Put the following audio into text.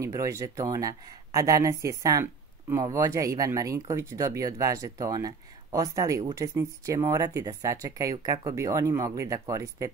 Broj žetona, a danas je samo vođa Ivan Marinković dobio 2 žetona. Ostali učesnici će morati da sačekaju kako bi oni mogli da koriste.